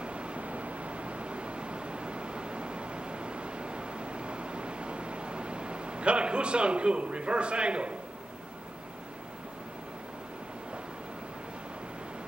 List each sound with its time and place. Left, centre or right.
0.0 s vehicle: right